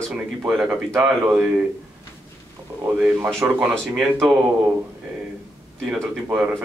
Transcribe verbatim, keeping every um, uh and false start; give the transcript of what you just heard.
Un equipo de la capital o de, o de mayor conocimiento, eh, tiene otro tipo de referencia.